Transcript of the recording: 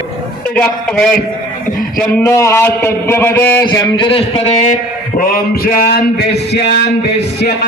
శం నో ఆత్మపదే శం చతుష్పదే. ఓం శాంతి శాంతి.